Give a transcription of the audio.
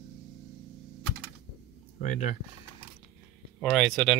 Right there. Alright, so the